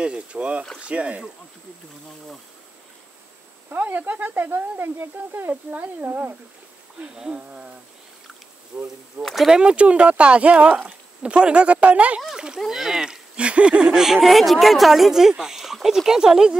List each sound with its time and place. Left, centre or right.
0.0 s speech: right
3.8 s speech: right
5.5 s speech: right
7.3 s a sound: right
8.7 s a sound: right
9.2 s speech: right
9.6 s speech: right
12.5 s speech: centre
13.4 s a sound: right
13.8 s speech: centre